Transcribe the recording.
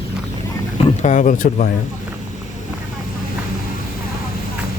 พาเบิ่งชุดใหม่